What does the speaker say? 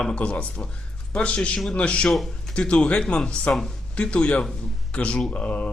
Козацтва. Перше, очевидно, що титул гетьман, сам титул, я кажу,